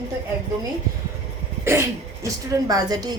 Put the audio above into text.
কিন্তু একদমই স্টুডেন্ট বাজেটে।